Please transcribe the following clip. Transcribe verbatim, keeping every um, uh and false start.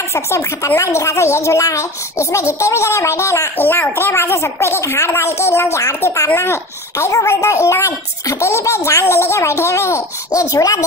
सबसे खतरनाक दिखा तो ये झूला है। इसमें जितने भी जने बैठे हैं ना, इल्ला उतरे बाद से सबको एक एक हार डाल के इन लोगों की आरती उतारना है। कहीं को बोलते हो इन लोग हथेली पे जान ले लेके बैठे हुए हैं। ये झूला।